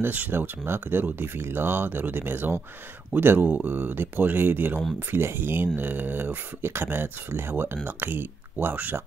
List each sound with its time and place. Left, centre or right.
0.0 s speech: right